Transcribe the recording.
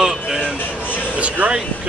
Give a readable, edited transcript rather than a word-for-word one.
Up, and it's great.